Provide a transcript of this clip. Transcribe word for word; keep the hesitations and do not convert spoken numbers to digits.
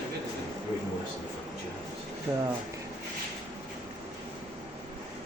Or even worse than the fucking Germans. Так.